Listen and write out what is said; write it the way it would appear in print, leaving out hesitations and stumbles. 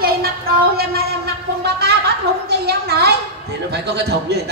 Gì mặc đồ vậy mà mặc quần bà ba bỏ thùng chi vậy ông nội? Thì nó phải có cái thùng với người ta.